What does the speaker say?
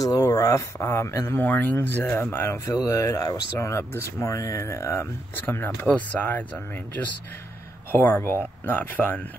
A little rough in the mornings. I don't feel good. I was thrown up this morning. It's coming down both sides. I mean, just horrible. Not fun.